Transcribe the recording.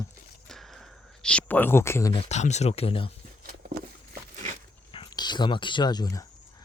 시뻘겋게 그냥 탐스럽게 그냥 기가 막히죠 아주 그냥.